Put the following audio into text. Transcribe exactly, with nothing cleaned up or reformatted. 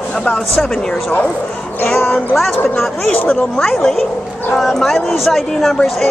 About seven years old. And last but not least, little Miley. Uh, Miley's I D number is A.